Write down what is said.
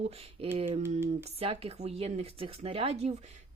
всяких воєнних цих снарядів.